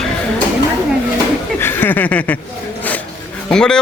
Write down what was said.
உங்களுடைய.